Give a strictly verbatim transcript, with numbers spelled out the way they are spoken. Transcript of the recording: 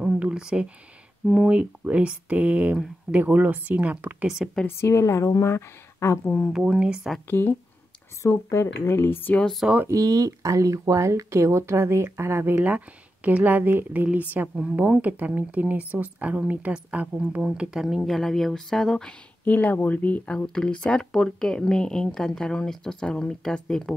Un dulce muy este, de golosina, porque se percibe el aroma a bombones aquí, súper delicioso. Y al igual que otra de Arabela, que es la de Delicia Bombón, que también tiene esos aromitas a bombón, que también ya la había usado y la volví a utilizar porque me encantaron estos aromitas de bombón.